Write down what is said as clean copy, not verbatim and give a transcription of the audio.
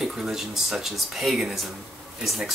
Religions such as paganism is an